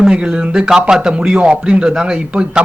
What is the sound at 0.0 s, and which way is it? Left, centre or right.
A man's voice, centre.